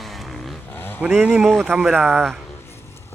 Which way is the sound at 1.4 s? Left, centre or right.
Centre.